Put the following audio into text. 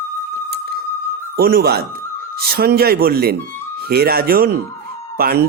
অনুবাদ। সঞ্জয় বললেন, হে রাজন,